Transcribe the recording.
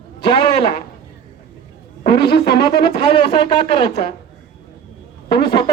ज्या वेळेला कुरेशी समाजानंच हा व्यवसाय का करायचा? तुम्ही स्वतः.